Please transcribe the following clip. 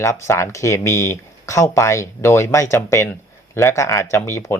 รับสารเคมีเข้าไปโดยไม่จำเป็น และก็อาจจะมีผล